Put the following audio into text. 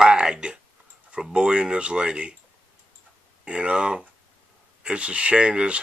Fagged for bullying this lady. You know? It's a shame this